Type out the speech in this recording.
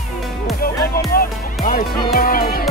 Nice, Eli.